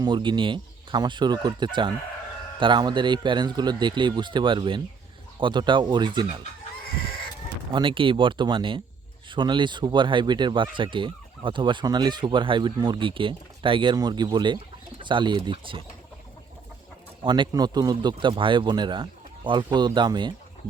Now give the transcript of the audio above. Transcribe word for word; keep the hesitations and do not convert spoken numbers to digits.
মুরগি নিয়ে খামার শুরু করতে চান, তারা আমাদের এই প্যারেন্টসগুলো দেখলেই বুঝতে পারবেন কতটা অরিজিনাল। অনেকেই বর্তমানে সোনালি সুপার হাইব্রিডের বাচ্চাকে অথবা সোনালি সুপার হাইব্রিড মুরগিকে টাইগার মুরগি বলে চালিয়ে দিচ্ছে। অনেক নতুন উদ্যোক্তা ভাই বোনেরা অল্প দামে।